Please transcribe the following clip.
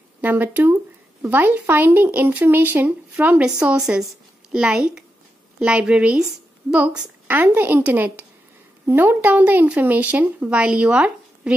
Number 2. While finding information from resources like libraries, books and the internet, note down the information while you are